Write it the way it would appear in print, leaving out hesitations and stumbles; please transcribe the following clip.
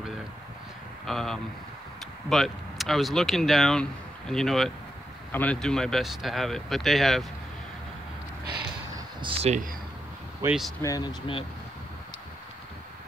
There. But I was looking down, and you know what? I'm gonna do my best to have it. But they have, let's see, waste management.